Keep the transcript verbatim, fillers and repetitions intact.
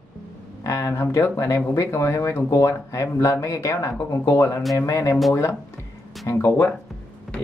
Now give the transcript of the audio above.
À, hôm trước anh em cũng biết mấy, mấy con cua đó. Em lên mấy cái kéo nào có con cua là anh em mấy anh em mua lắm, hàng cũ á.